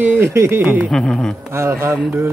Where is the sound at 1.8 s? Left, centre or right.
Right.